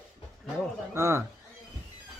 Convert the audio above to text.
हो। अँ।